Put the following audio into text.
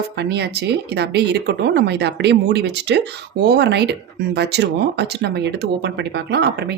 பண்ணியாச்சு. இது அப்படியே இருக்கட்டும். நம்ம இதை அப்படியே மூடி வச்சுட்டு ஓவர் நைட் வச்சுருவோம். வச்சுட்டு நம்ம எடுத்து ஓப்பன் பண்ணி பார்க்கலாம். அப்புறமே.